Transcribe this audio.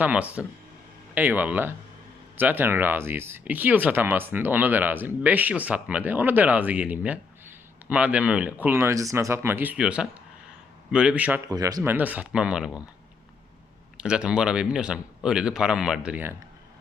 Satamazsın. Eyvallah. Zaten razıyız. 2 yıl satamazsın da ona da razıyım. 5 yıl satma de ona da razı geleyim ya. Madem öyle kullanıcısına satmak istiyorsan böyle bir şart koşarsın, ben de satmam arabamı. Zaten bu arabayı biliyorsam öyle de param vardır yani.